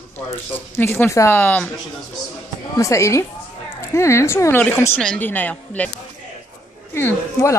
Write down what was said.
اللي كيكون فيها مسائلي. شنو نوريكم شنو عندي هنايا بلاتي. Voilà.